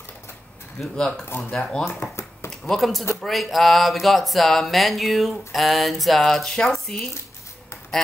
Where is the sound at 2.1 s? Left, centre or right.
Left.